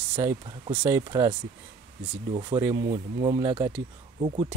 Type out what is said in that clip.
kuCyprus, zidofo remunhu. Mumwe munhu akati.